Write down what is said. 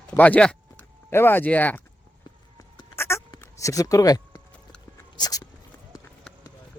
बाज्या, ए बाज्या, सुक सुक करू काय?